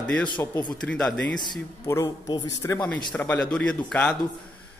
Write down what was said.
Agradeço ao povo trindadense, por um povo extremamente trabalhador e educado.